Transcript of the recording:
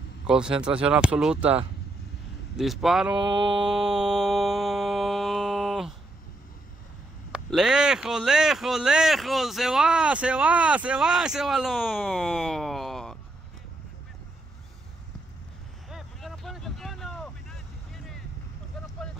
Concentración absoluta. Disparo. Lejos, lejos, lejos. Se va, se va, se va ese balón. ¿Por qué no pones el cono? ¿Por qué no pones?